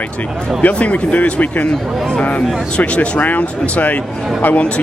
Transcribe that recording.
The other thing we can do is we can switch this round and say, I want to